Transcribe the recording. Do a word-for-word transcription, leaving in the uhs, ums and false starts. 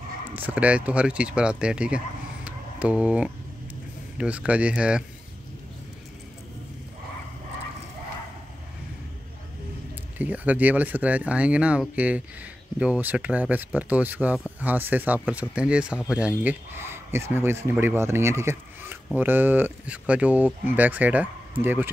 Scratch तो हर चीज़ पर आते हैं, ठीक है। तो जो इसका ये है, ठीक है, अगर ये वाले स्क्रैच आएंगे ना आपके जो स्ट्रैप है इस पर, तो इसको आप हाथ से साफ़ कर सकते हैं, ये साफ़ हो जाएंगे, इसमें कोई इतनी बड़ी बात नहीं है, ठीक है। और इसका जो बैक साइड है ये कुछ।